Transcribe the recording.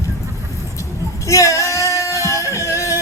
เย้